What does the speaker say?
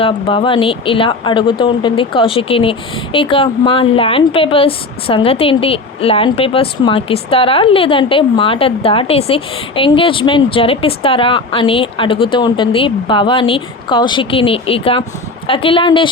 భవాని ఇలా అడుగుతూ ఉంటుంది కౌశికిని. ఇక మా ల్యాండ్ పేపర్స్ సంగతి ఏంటి? ల్యాండ్ పేపర్స్ మాకు ఇస్తారా లేదంటే మాట దాటేసి ఎంగేజ్మెంట్ జరిపిస్తారా అని అడుగుతూ ఉంటుంది భవానీ కౌశికిని. ఇక అఖిలాండేశ్వరి.